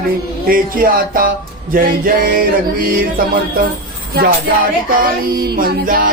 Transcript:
हेची आता. जय जय रघुवीर समर्थ. ज्या ज्या ठिकाणी मंजा.